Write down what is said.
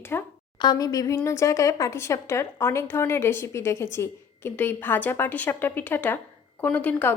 আমি বিভিন্ন জায়গায় পাটিসাপটার অনেক ধরনের রেসিপি দেখেছি, কিন্তু এই ভাজা পাটিসাপটা পিঠাটা কোনোদিন কাউকে।